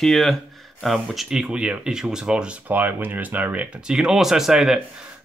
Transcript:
Here, which equals the voltage supply when there is no reactance. You can also say that